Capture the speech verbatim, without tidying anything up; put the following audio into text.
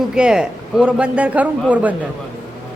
કે પોરબંદર ખરું ને પોરબંદર.